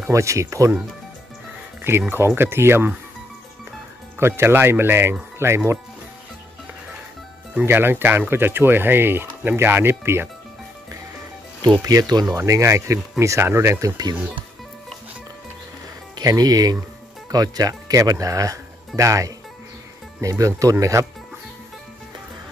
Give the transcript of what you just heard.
ก็มาฉีดพ่น กลิ่นของกระเทียม ก็จะไล่แมลงไล่มด น้ำยาล้างจานก็จะช่วยให้น้ำยานี้เปียก ตัวเพี้ยตัวหนอนได้ง่ายขึ้นมีสารลดแรงตึงผิว แค่นี้เองก็จะแก้ปัญหาได้ ในเบื้องต้นนะครับ